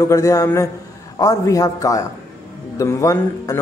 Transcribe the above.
कर दिया हमने। और we have Kaya, the one and